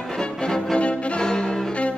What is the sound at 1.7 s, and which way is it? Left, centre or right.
Music, left.